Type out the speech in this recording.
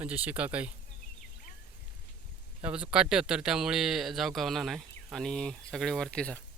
म्हणजे शिकाकाई. या बाजू काटे होत तर त्यामुळे जाऊ गावना नाही आणि सगळे वरतीच.